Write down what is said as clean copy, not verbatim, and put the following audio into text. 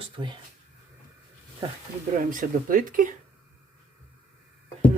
Стой. Так, прибираємося до плитки.